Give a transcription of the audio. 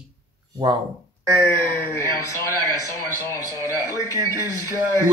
Wow. Hey. Man, I'm sold out. I got so much sold, I'm sold out. Look at this guy. Ou